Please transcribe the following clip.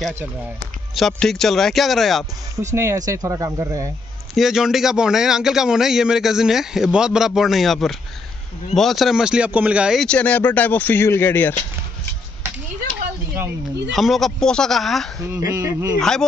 क्या चल रहा है? सब ठीक चल रहा है। क्या कर रहे हैं आप? कुछ नहीं, ऐसे ही थोड़ा काम कर रहे हैं। ये जोंडी का पॉन्ड है, अंकल का पॉन्ड है, ये मेरे कजिन है। ये बहुत बड़ा पॉन्ड है, यहाँ पर बहुत सारे मछली आपको मिलेगा। Each and every type of fish will get here. हम लोग का पोसा कहा हाय।